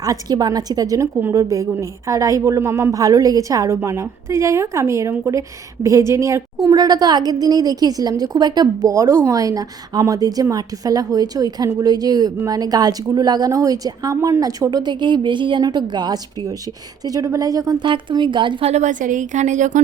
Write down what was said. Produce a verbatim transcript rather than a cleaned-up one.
আজকে বানাচ্ছি তার জন্য কুমড়োর বেগুনি। আর রাহি বললো মামা ভালো লেগেছে, আরও বানাও। তাই যাই হোক আমি এরম করে ভেজে নিই। আর কুমড়োটা তো আগের দিনেই দেখিয়েছিলাম যে খুব একটা বড় হয় না। আমাদের যে মাটি ফেলা হয়েছে ওইখানগুলোই যে মানে গাছগুলো লাগানো হয়েছে, আমার না ছোটো থেকেই বেশি যেন একটু গাছ প্রিয়সী। সে ছোটোবেলায় যখন থাকতাম আমি গাছ ভালোবাসি। আর এইখানে যখন।